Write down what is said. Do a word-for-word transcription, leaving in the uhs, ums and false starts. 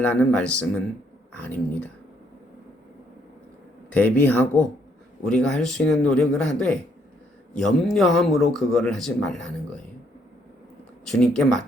말라는 말씀은 아닙니다. 대비하고 우리가 할 수 있는 노력을 하되 염려함으로 그거를 하지 말라는 거예요. 주님께.